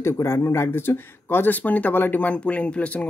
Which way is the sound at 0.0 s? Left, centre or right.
Left.